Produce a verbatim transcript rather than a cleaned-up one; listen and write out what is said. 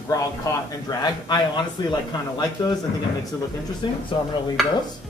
Grog, caught, and drag. I honestly like kinda like those. I think it makes it look interesting, so I'm gonna leave those.